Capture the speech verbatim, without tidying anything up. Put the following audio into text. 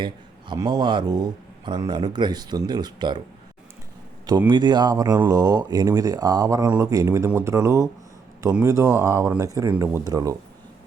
అమ్మవారు మనల్ని అనుగ్రహిస్తుంది తెలుస్తారు. తొమ్మిది ఆవరణలో ఎనిమిది ఆవరణలకు ఎనిమిది ముద్రలు, తొమ్మిదో ఆవరణకి రెండు ముద్రలు.